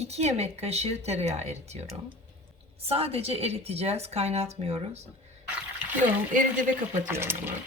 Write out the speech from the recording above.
2 yemek kaşığı tereyağı eritiyorum. Sadece eriteceğiz, kaynatmıyoruz. Yağım eridi ve kapatıyorum hemen.